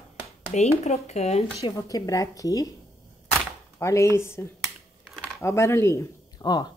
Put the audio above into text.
Bem crocante, eu vou quebrar aqui. Olha isso. Ó o barulhinho, ó.